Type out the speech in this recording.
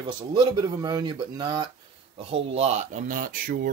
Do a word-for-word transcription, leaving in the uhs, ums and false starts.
Give us a little bit of ammonia, but not a whole lot. I'm not sure.